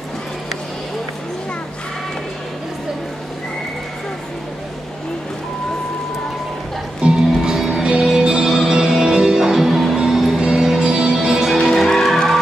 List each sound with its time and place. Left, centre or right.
7.0 s music: right
7.5 s music: centre
8.2 s music: centre
9.9 s music: centre
11.6 s music: centre